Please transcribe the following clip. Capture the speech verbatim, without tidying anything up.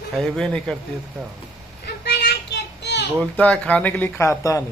खाइबे नहीं करती है तो क्या हो? बोलता है खाने के लिए, खाता नहीं।